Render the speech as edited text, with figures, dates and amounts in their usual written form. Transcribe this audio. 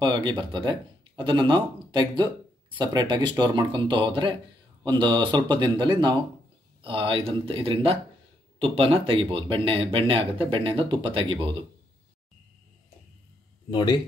ಆಗಿ ಬರ್ತದೆ. ಅದನ್ನು ನಾವು ತೆಗೆದು ಸಪ್ರೇಟಾಗಿ ಸ್ಟೋರ್ ಮಾಡ್ಕೊತ ಹೋದರೆ ಒಂದು ಸ್ವಲ್ಪ ದಿನದಲ್ಲಿ ನಾವು ಇದರಿಂದ ತುಪ್ಪನ ತೆಗಿಬೋದು. ಬೆಣ್ಣೆ ಆಗುತ್ತೆ, ಬೆಣ್ಣೆಯಿಂದ ತುಪ್ಪ ತೆಗಿಬೋದು. ನೋಡಿ.